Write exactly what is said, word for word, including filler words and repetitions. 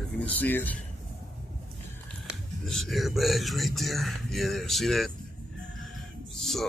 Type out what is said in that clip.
Can you see it? There's airbags right there. Yeah, there. See that? So.